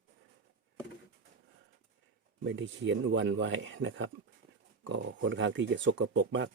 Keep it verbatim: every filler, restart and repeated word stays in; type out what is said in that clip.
ไม่ได้เขียนวันไว้นะครับ ก็ค่อนข้างที่จะสกปรกมาก